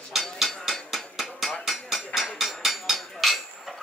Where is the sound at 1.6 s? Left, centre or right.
Centre.